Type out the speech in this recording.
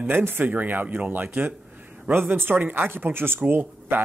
And then figuring out you don't like it, rather than starting acupuncture school, bad.